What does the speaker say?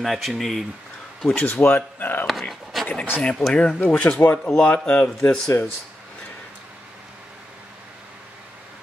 That you need, which is what, let me get an example here, which is what a lot of this is.